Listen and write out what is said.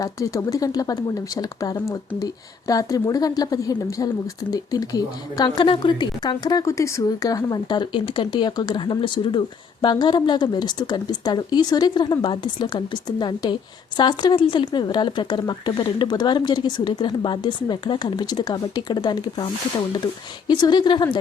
రాత్రి 9:13 ప్రారంభమవుతుంది. రాత్రి 3:17 ముగుస్తుంది. దీనికి కంకణాకృతి సూర్యగ్రహణం అంటారు. ఎందుకంటే ఈ యొక్క గ్రహణంలో సూర్యుడు బంగారంలాగా మెరుస్తూ కనిపిస్తాడు. ఈ సూర్యగ్రహణం భారతదేశంలో కనిపిస్తుందా అంటే శాస్త్రవేత్తలు తెలిపిన వివరాల ప్రకారం అక్టోబర్ 2 బుధవారం జరిగే సూర్యగ్రహణం భారతదేశంలో ఎక్కడా కనిపించదు కాబట్టి ఇక్కడ దానికి ప్రాముఖ్యత ఉండదు. ఈ సూర్యగ్రహణం.